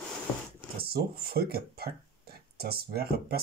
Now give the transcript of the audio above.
Das ist so vollgepackt, das wäre besser.